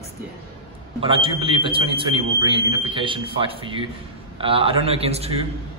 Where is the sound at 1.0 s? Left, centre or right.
Centre.